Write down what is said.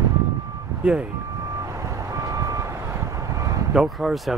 Yay. No cars have